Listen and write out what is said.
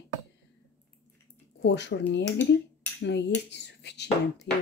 Coșuri negri nu este suficient. Eu